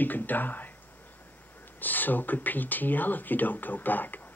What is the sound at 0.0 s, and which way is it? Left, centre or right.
Speech, left.